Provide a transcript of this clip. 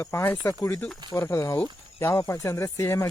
ಪಾಯಸ ಕುಡಿದು ಹೊರಟದ ನಾವು. ಯಾವ ಪಾಯಸ ಅಂದ್ರೆ ಸೇಮ.